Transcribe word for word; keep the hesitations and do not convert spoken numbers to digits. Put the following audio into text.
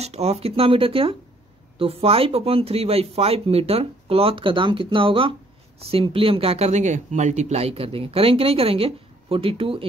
Of कितना metre क्या, तो five upon three by five metre cloth का दाम कितना होगा, सिंपली हम क्या कर देंगे, मल्टीप्लाई कर देंगे। करेंगे कि नहीं करेंगे, फोर्टी टू।